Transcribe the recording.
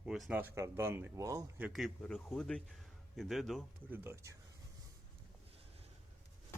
Ось наш карданний вал, який переходить, іде до передач.